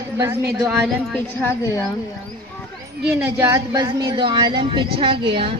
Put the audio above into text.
बज़्म दो आलम पे छा गया, ये नजात बज़्म दो आलम पे छा गया।